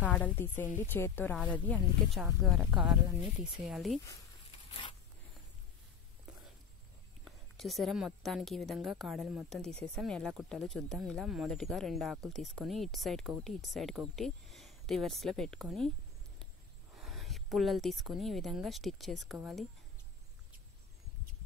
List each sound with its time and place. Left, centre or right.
0.0 s a woman's voice: centre
7.2 s a woman's voice: centre
16.9 s speech: centre